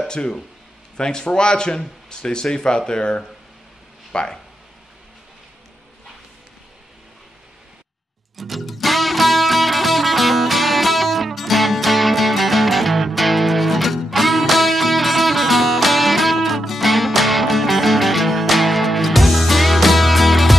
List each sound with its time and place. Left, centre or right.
0.1 s speech: centre
8.4 s music: centre